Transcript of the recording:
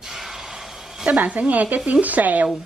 Các bạn sẽ nghe cái tiếng xèo.